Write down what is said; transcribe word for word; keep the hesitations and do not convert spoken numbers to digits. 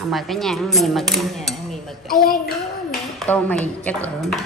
Mời cả nhà ăn mì mực nha. Nhà ăn mì mực. Tô mì chất lượng.